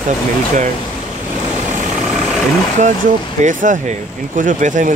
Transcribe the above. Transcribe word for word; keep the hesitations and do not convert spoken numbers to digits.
सब मिलकर इनका जो पैसा है, इनको जो पैसा मिलता।